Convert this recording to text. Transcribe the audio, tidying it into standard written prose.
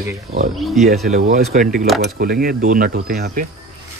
और ये ऐसे लगा हुआ, इसको एंटी क्लॉकवाइज खोलेंगे। दो नट होते हैं यहाँ पे।